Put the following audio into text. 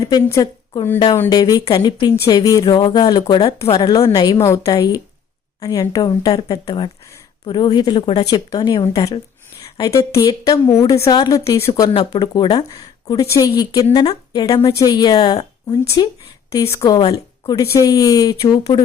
కనిపించకుండా ఉండేవి, కనిపించేవి రోగాలు కూడా త్వరలో నయమవుతాయి అని అంటూ ఉంటారు పెద్దవాళ్ళు. పురోహితులు కూడా చెప్తూనే ఉంటారు. అయితే తీర్థం 3 సార్లు తీసుకున్నప్పుడు కూడా కుడి చెయ్యి కిందన ఎడమ చెయ్యి ఉంచి తీసుకోవాలి. కుడి చెయ్యి చూపుడు.